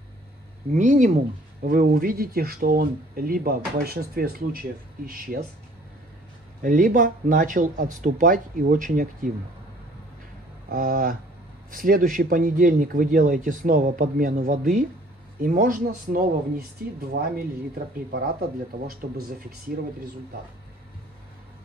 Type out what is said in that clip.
Минимум вы увидите, что он либо в большинстве случаев исчез, либо начал отступать и очень активно. В следующий понедельник вы делаете снова подмену воды, и можно снова внести 2 мл препарата для того, чтобы зафиксировать результат.